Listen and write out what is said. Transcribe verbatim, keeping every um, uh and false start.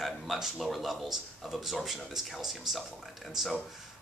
Had much lower levels of absorption of this calcium supplement. And so